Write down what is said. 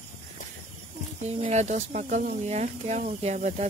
ये मेरा दोस्त पागल हो गया, क्या हो गया बता।